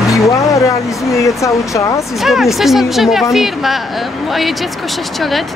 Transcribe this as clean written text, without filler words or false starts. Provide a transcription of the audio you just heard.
Realizuje je cały czas i zgodnie z Tak, to jest tymi olbrzymia umowami. firma. Moje dziecko sześcioletnie.